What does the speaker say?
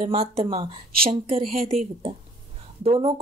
परमात्मा, शंकर है देवता। दोनों।